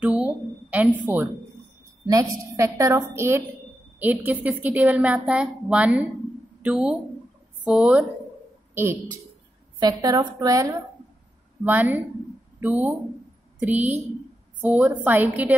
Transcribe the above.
2 and 4। Next factor of 8, 8 किस किस की टेबल में आता है? 1 2 4 8। Factor of 12, 1 2 3 4 5 की।